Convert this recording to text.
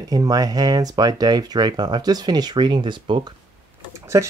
In My Hands by Dave Draper. I've just finished reading this book. It's actually